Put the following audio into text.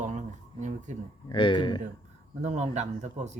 ลองแล้วไงมันยังไม่ขึ้นเลย เออ ขึ้นเหมือนเดิม มันต้องลองดำถ้าพวกสี